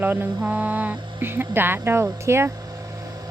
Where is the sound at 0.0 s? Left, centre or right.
Right.